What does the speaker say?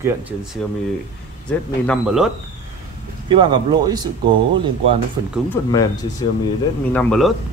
Kiện trên Xiaomi Redmi 5 Plus. Khi bạn gặp lỗi sự cố liên quan đến phần cứng phần mềm trên Xiaomi Redmi 5 Plus.